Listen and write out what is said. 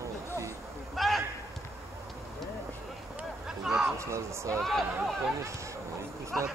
Ти когато слезе салата, нали помниш? Нали смяташ?